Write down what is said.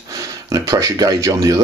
and a pressure gauge on the other.